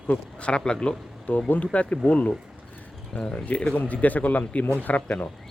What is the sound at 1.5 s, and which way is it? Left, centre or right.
Speech, left.